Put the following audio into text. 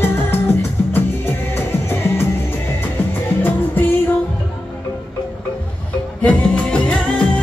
Contigo.